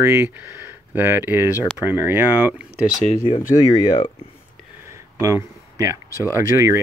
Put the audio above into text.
That is our primary out. This is the auxiliary out. Well, yeah, so the auxiliary